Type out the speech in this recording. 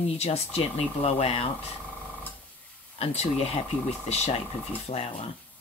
You just gently blow out until you're happy with the shape of your flower.